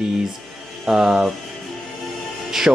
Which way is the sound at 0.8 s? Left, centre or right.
Centre.